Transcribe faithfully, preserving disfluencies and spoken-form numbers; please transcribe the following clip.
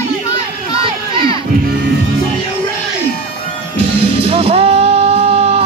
For your right.